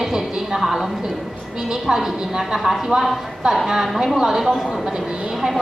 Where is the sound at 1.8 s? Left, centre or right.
Centre.